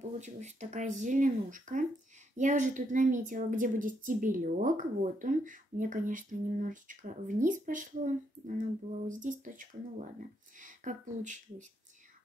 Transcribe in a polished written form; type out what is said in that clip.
Получилась такая зеленушка. Я уже тут наметила, где будет стебелек. Вот он. У меня, конечно, немножечко вниз пошло. Она была вот здесь точка. Ну ладно. Как получилось.